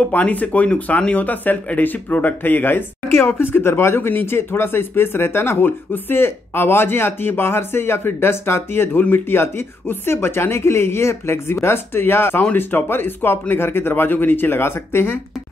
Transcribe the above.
पानी से कोई नुकसान नहीं होता, self adhesive product है ये गाइस। के ऑफिस के दरवाजों के नीचे थोड़ा सा स्पेस रहता है ना, होल, उससे आवाजें आती है बाहर से या फिर डस्ट आती है, धूल मिट्टी आती है, उससे बचाने के लिए ये है फ्लेक्सिबल डस्ट या साउंड स्टॉपर। इसको आप अपने घर के दरवाजों के नीचे लगा सकते हैं।